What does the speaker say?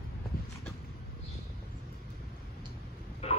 (no speech)